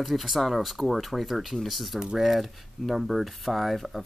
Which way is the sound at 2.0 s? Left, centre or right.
Centre.